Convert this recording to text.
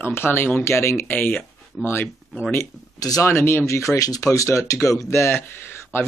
I'm planning on getting design an EMG Creations poster to go there. I've